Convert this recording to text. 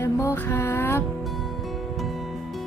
มโบ้ครับ